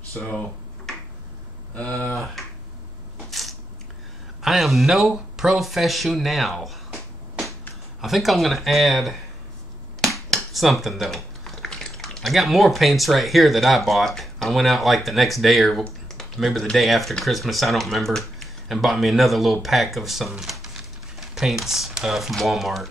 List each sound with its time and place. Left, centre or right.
0.9 s a sound: centre
1.8 s speech: left
2.1 s speech: centre
3.3 s crushing: centre
4.4 s speech: centre
8.0 s speech: centre
16.2 s a sound: centre
16.7 s speech: centre